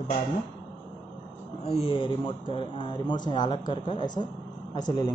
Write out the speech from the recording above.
बाद में ये रिमोट से अलग कर कर ऐसे ऐसे ले लेंगे।